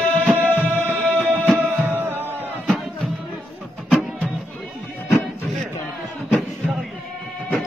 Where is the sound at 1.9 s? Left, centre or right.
Right.